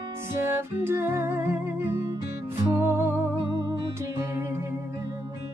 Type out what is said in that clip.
Seven daffodils.